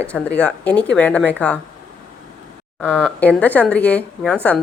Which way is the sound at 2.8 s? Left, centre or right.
Centre.